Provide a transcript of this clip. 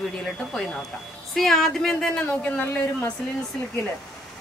വീഡിയോയിലോട്ട് പോയി നോക്കാം. ആദ്യമേ തന്നെ നോക്കി നല്ലൊരു മസ്ലിൻ സിൽക്കില്.